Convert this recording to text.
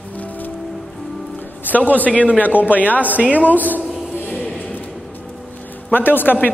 Estão conseguindo me acompanhar, sim, irmãos? Mateus capítulo